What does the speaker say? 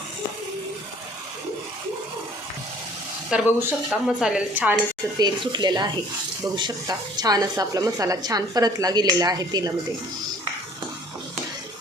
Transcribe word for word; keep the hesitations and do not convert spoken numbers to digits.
तर बघू शकता मसाल्याला छान असं तेल सुटलेलं आहे. बघू शकता छान असा आपला मसाला छान परतला गेलेला आहे तेलामध्ये.